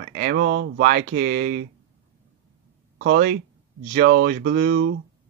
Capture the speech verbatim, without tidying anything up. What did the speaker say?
Emil, Viking, Coley, George Blue.